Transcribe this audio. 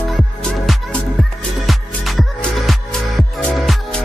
(no speech)